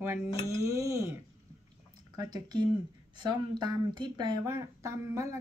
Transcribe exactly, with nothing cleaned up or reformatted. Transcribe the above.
วันนี้ ก็จะกินส้มตำที่แปลว่าตำมะละ